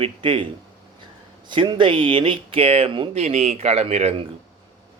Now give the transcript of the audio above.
விட்டு சிந்தை இனிக்க முந்தினி களமிறங்கு.